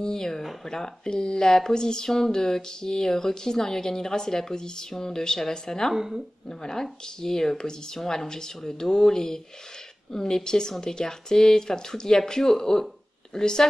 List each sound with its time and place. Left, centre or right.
0.0 s speech: centre
5.9 s speech: centre
6.6 s speech: centre